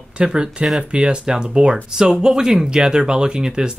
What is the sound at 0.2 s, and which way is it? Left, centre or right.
Speech, right.